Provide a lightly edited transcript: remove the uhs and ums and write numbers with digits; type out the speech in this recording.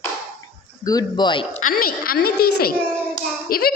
Good boy. అన్నీ తీసేయి ఇవి.